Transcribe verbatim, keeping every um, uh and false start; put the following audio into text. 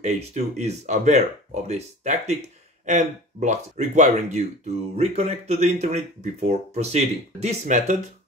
H two is aware of this tactic and blocks it, requiring you to reconnect to the internet before proceeding. This method